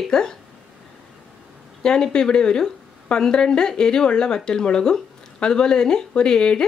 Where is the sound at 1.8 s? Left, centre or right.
Centre.